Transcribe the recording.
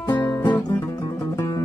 (no speech)